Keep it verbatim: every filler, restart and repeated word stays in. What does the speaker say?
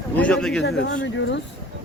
Ulucami'de geziyoruz. Devam ediyoruz.